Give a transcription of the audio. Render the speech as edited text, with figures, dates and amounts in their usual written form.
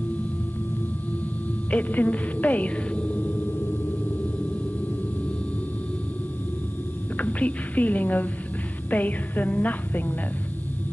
It's in space. A complete feeling of space and nothingness.